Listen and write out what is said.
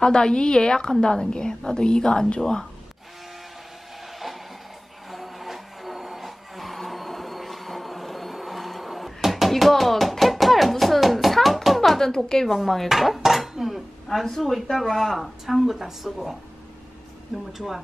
아, 나 이 예약한다는 게. 나도 이가 안 좋아. 이거 테팔 무슨 사은품 받은 도깨비 방망일걸? 응. 안 쓰고 있다가 산 거 다 쓰고. 너무 좋아.